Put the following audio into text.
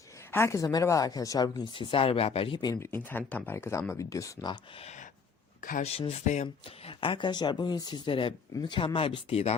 Herkese merhaba arkadaşlar. Bugün sizlerle beraber yepyeni bir internetten para kazanma videosunda karşınızdayım. Arkadaşlar, bugün sizlere mükemmel bir siteden